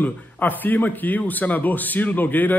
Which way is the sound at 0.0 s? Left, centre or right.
Left.